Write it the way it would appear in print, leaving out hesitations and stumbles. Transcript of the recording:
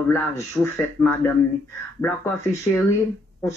La jou fèt madanm ni. Black Coffee chéri.